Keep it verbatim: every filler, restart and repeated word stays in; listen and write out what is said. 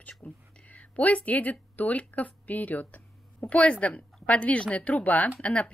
Поезд едет только вперед. У поезда подвижная труба, она